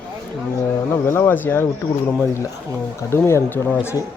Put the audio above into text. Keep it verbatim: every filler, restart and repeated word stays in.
ஆனால் விலைவாசி யாரும் விட்டு கொடுக்குற மாதிரி இல்லை, கடுமையாக இருந்துச்சு விலைவாசி.